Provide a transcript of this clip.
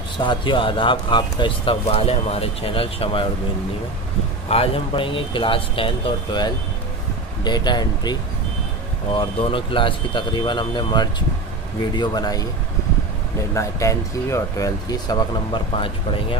साथियों आदाब, आपका इस्तकबाल है हमारे चैनल शमा उर्दू हिंदी में। आज हम पढ़ेंगे क्लास 10th और 12th data entry, और दोनों क्लास की तकरीबन हमने मर्ज वीडियो बनाई है, 10th की भी और 12th की। सबक नंबर 5 पढ़ेंगे।